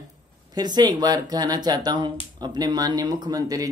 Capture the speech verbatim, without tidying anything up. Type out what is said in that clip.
फिर से एक बार कहना चाहता हूं अपने माननीय मुख्यमंत्री।